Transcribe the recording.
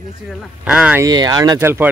हाँ, ये अरुणाचल।